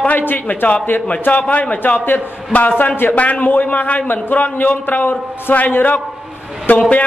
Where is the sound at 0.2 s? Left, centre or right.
Left.